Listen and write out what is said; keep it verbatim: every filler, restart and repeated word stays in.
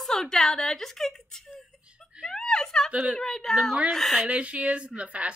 Slowed down and I just can't continue. What's happening right now? The, The more excited she is, the faster.